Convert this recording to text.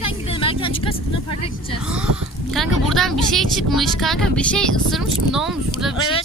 Gidelim, erken çıkarsak Luna Park'a gideceğiz. Kanka buradan bir şey çıkmış. Kanka bir şey ısırmış mı? Ne olmuş? Burada bir şey.